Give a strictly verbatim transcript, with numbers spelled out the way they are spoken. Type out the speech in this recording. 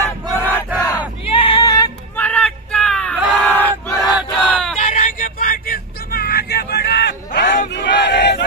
एक मराठा, जरांगे पाटील, तुम आगे बढ़ो. हम तुम्हारे.